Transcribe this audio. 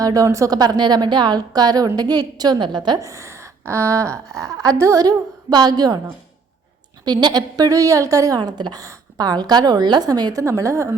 ഡോൺസും ഒക്കെ പറഞ്ഞു തരാൻ വേണ്ടി ആൾക്കാരുണ്ടെങ്കിൽ ഏറ്റവും നല്ലത്. അത് ഒരു ഭാഗ്യമാണ്. പിന്നെ എപ്പോഴും ഈ ആൾക്കാർ കാണത്തില്ല. അപ്പോൾ ആൾക്കാരുള്ള സമയത്ത് നമ്മൾ.